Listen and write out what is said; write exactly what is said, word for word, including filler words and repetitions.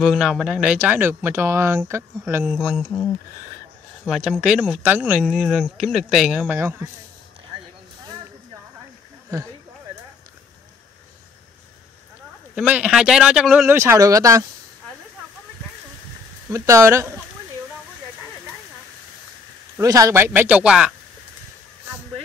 Vườn nào mà đang để trái được mà cho các lần bằng vài trăm ký đến một tấn là, là kiếm được tiền các bạn không? Mấy hai trái đó chắc lưới lưới sao được hả ta? Mấy tơ đó. Lưới sao bảy bảy chục à.